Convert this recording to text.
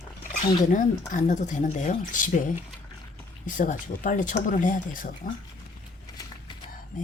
당근은 안 넣어도 되는데요. 집에 있어가지고 빨리 처분을 해야 돼서. 그다음에.